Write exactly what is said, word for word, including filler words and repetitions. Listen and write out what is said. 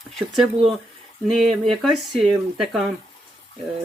Щоб це було не якась е, така.